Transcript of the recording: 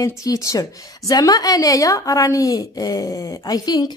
Teacher. زعما انايا راني I think.